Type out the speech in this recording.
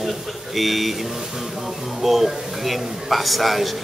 E m ba w grenn pasaj.